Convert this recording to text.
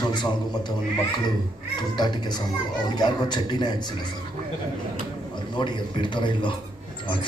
ಒಂದು ಸಾಂಗು ಮತ್ತು ಒಂದು ಮಕ್ಕಳು ತುಂಟಾಟಿಕೆ ಸಾಂಗು. ಅವ್ನಿಗೆ ಯಾರಿಗೋ ಚಡ್ಡಿನೇ ಹಾಕ್ಸಿಲ್ಲ ಸರ್. ಅದು ನೋಡಿ, ಅದು ಬಿಡ್ತಾರೋ ಇಲ್ಲೋ. ಹಾಕ್ಸಿ.